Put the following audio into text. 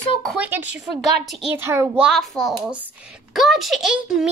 So quick and she forgot to eat her waffles. God, she ate me.